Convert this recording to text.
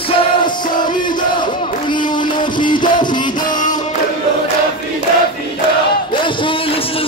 الصامدة كلنا فدا فدا، كلنا فدا فدا، وفلسطين.